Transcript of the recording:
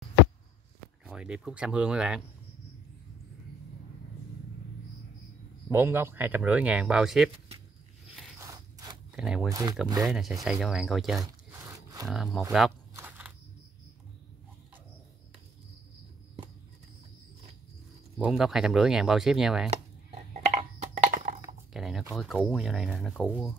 Rồi điệp khúc sam hương mấy bạn. 4 gốc 250.000 bao ship. Cái này nguyên cái cụm đế này xây xây cho các bạn coi chơi. Đó, một gốc. 4 gốc 250.000 bao ship nha các bạn. Cái này nó có cái cũ ở chỗ này nè, nó cũ.